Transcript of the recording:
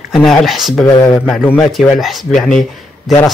أنا على حسب معلوماتي وعلى حسب يعني دراسة.